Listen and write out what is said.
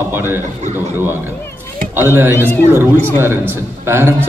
சாப்பாடு கொடுக்க வருவாங்க. அதில் எங்கள் ஸ்கூலில் ரூல்ஸ் வேறு இருந்துச்சு. பேரண்ட்ஸ்.